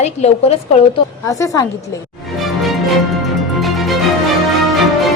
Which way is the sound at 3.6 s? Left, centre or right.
Centre.